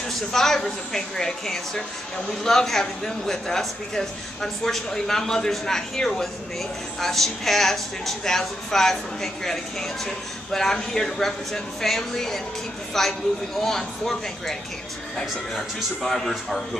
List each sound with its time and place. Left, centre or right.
0.3 s speech: centre
16.0 s a man's voice: centre